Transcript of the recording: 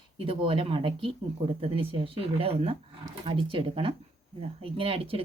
ഇതുപോലെ മടക്കി കൊടുത്തതിന് ശേഷം ഇവിടെ ഒന്ന് അടിച്ചെടുക്കണം. ഇങ്ങനെ.